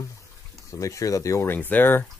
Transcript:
So make sure that the O-ring's there.